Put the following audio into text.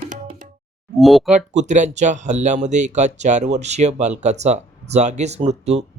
मोकाट कुत्र्यांच्या हल्ल्यामध्ये एका 4 वर्षीय बालकाचा जागीच मृत्यू.